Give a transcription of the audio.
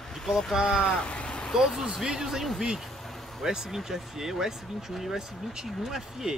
De colocar todos os vídeos em um vídeo. O S20 FE, o S21 e o S21 FE.